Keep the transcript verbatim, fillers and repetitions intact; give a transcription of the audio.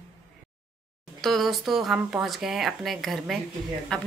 तो दोस्तों हम पहुंच गए हैं अपने घर में। अपने।